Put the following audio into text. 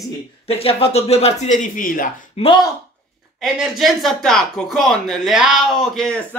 Perché ha fatto due partite di fila. Mo' emergenza attacco con Leao che sta.